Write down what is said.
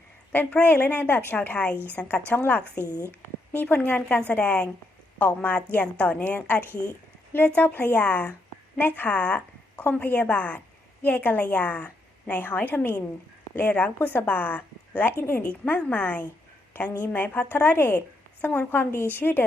เป็นพระเอกและนายแบบชาวไทย สังกัดช่องหลากสี มีผลงานการแสดงออกมาอย่างต่อเนื่องอาทิ เลือดเจ้าพระยา แม่ค้า คมพยาบาท ยายกัลยา นายฮ้อยทมิฬ เล่รักบุษบา และอื่นๆอีกมากมาย ทั้งนี้ไม้ภัทรเดช สงวนความดีชื่อเดิม